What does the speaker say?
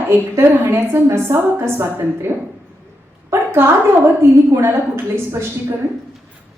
एकटं राहण्याचं नसावं का स्वातंत्र्य? पण का द्यावं तिने कोणाला कुठलंही स्पष्टीकरण?